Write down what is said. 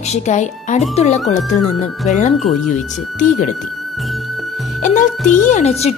രക്ഷയ്ക്കായി അടുത്തുള്ള കുളത്തിൽ നിന്ന് വെള്ളം കോരിയൊഴിച്ച് തീ കെടുത്തി. എന്നാൽ തീ അണച്ചിട്ട്.